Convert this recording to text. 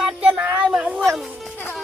পারতে নাই মারবো আমি।